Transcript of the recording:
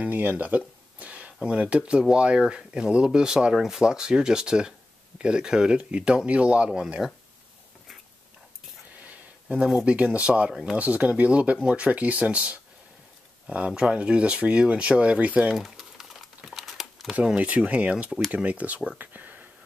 The end of it. I'm going to dip the wire in a little bit of soldering flux here just to get it coated. You don't need a lot on there. And then we'll begin the soldering. Now this is going to be a little bit more tricky since I'm trying to do this for you and show everything with only two hands, but we can make this work.